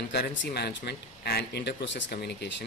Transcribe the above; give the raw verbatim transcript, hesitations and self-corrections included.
Concurrency management and interprocess communication.